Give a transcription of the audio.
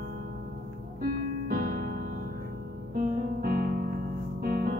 (no speech)